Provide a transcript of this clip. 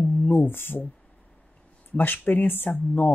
Novo, uma experiência nova.